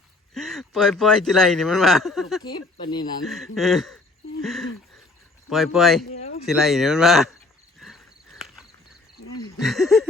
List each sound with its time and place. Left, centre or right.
0.3 s speech: centre
3.2 s speech: centre
6.1 s a sound: centre
6.4 s speech: centre
7.8 s a sound: centre
9.6 s speech: centre